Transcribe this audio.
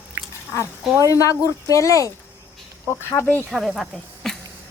আর কই মাগুর পেলে ও খাবেই খাবে ভাতে।